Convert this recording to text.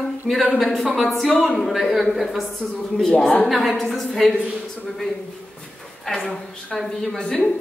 Mir darüber Informationen oder irgendetwas zu suchen, mich innerhalb dieses Feldes zu bewegen. Also schreiben wir hier mal hin.